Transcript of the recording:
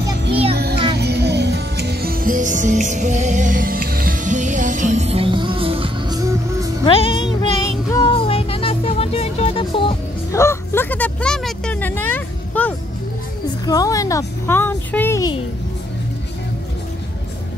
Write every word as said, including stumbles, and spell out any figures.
This is where we all came from. Rain, rain, go away. Nana still want to enjoy the pool. Oh, look at the plant right there, Nana. Look, it's growing a palm tree.